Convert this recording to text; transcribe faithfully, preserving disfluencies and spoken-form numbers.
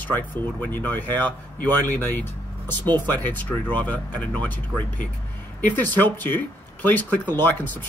Straightforward when you know how. You only need a small flathead screwdriver and a ninety degree pick. If this helped you, please click the like and subscribe.